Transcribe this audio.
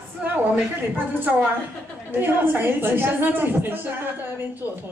是啊，我每个礼拜都做啊。对，他自己本身都在那边做。